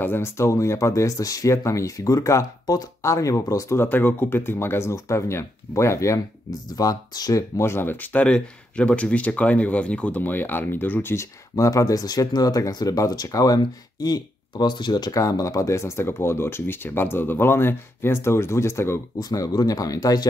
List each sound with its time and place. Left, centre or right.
0.0 s speech: left
11.5 s speech: left
15.1 s speech: left
19.1 s speech: left